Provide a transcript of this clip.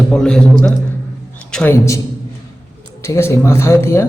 পড়লে হয়ে যাবে 6 ইঞ্চি, ঠিক আছে। মাথায় দিয়া।